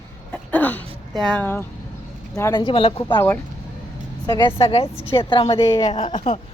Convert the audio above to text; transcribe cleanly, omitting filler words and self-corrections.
त्या झाडांची मला खूप आवड. सगळ्याच क्षेत्रामध्ये.